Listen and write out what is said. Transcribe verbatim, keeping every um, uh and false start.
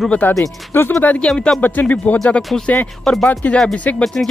बता दें। दोस्तों बता दें कि अमिताभ बच्चन भी बहुत ज्यादा खुश हैं और बात की जाए अभिषेक बच्चन की।